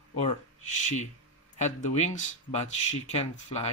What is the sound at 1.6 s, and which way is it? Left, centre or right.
Speech, centre.